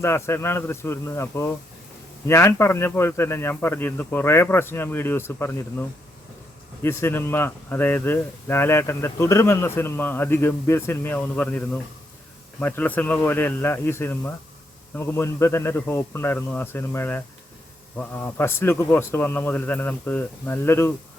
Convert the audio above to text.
ദാസേട്ടനാണ് തൃശ്ശൂരിൽ നിന്ന്. അപ്പോൾ ഞാൻ പറഞ്ഞ പോലെ തന്നെ ഞാൻ പറഞ്ഞിരുന്നു, കുറേ പ്രാവശ്യം ഞാൻ വീഡിയോസ് പറഞ്ഞിരുന്നു, ഈ സിനിമ, അതായത് ലാലേട്ടന്റെ തുടരുമെന്ന സിനിമ അതിഗംഭീര സിനിമയാവുമെന്ന് പറഞ്ഞിരുന്നു. മറ്റുള്ള സിനിമ പോലെയല്ല ഈ സിനിമ. നമുക്ക് മുൻപേ തന്നെ ഒരു ഹോപ്പ് ഉണ്ടായിരുന്നു. ആ സിനിമയുടെ first look poster വന്ന മുതൽ തന്നെ നമുക്ക് നല്ലൊരു